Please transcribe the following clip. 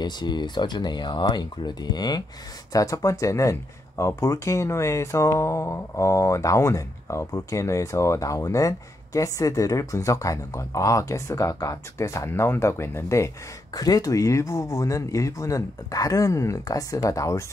예시 써주네요. Including. 자, 첫 번째는 volcano에서 나오는 가스들을 분석하는 것. 아, 가스가 아까 압축돼서 안 나온다고 했는데 그래도 일부는 다른 가스가 나올 수.